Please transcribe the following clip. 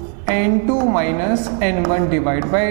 N2 minus N1 divide by